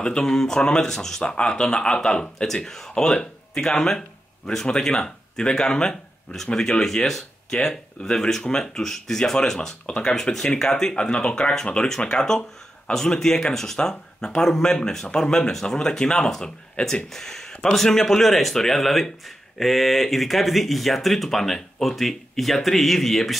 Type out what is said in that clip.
Δεν τον χρονομέτρησαν σωστά. Α, το ένα, α, το άλλο. Έτσι. Οπότε, τι κάνουμε; Βρίσκουμε τα κοινά. Τι δεν κάνουμε; Βρίσκουμε δικαιολογίες και δεν βρίσκουμε τις διαφορές μας. Όταν κάποιος πετυχαίνει κάτι, αντί να τον κράξουμε, να τον ρίξουμε κάτω, ας δούμε τι έκανε σωστά, να πάρουμε έμπνευση, να βρούμε τα κοινά με αυτόν. Έτσι. Πάντως είναι μια πολύ ωραία ιστορία, δηλαδή, ειδικά επειδή οι γιατροί του πάνε, ότι οι γιατροί οι ίδιοι, οι